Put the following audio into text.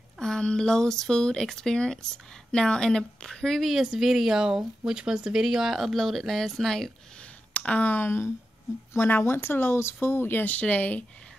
Lowes Food Experience. Now, in the previous video, which was the video I uploaded last night, when I went to Lowes Food yesterday,